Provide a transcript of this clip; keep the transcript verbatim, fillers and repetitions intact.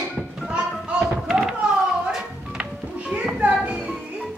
Van oh, come on. Hoe zit dat hier?